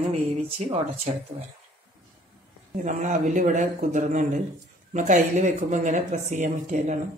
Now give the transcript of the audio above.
വേവിച്ച് ഉടച്ചെടുത്ത് വരാം. നമ്മൾ അവിലിവിടെ കുതിർന്നുണ്ട്. നമ്മൾ കയ്യിൽ വെക്കുമ്പോൾ ഇങ്ങനെ പ്രസ് ചെയ്യാൻ പറ്റിയാലാണ്.